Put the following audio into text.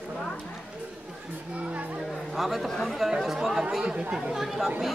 आवे तो फोन करें, मिस कॉल लगवाइए।